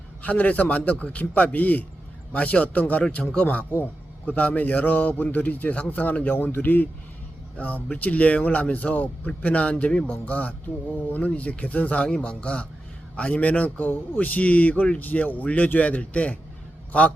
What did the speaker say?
하늘에서 만든 그 김밥이 맛이 어떤가를 점검하고, 그 다음에 여러분들이 이제 상승하는 영혼들이 물질 여행을 하면서 불편한 점이 뭔가, 또는 이제 개선 사항이 뭔가, 아니면은 그 의식을 이제 올려줘야 될 때 과학.